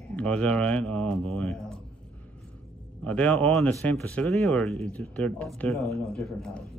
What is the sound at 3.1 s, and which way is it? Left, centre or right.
Speech, centre.